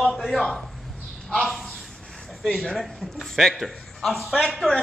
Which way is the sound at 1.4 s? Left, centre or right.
Centre.